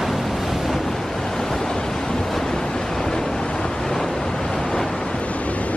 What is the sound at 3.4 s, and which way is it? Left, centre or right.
Vehicle, left.